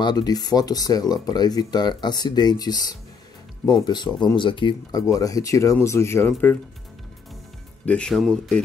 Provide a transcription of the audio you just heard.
De fotocélula para evitar acidentes. Bom, pessoal, vamos aqui agora, retiramos o jumper, deixamos